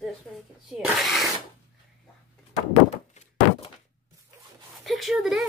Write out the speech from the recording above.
This one you can see it. Picture of the day.